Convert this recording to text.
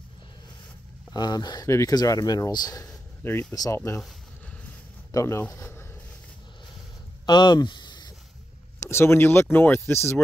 Maybe because they're out of minerals. They're eating the salt now. Don't know. So when you look north, this is where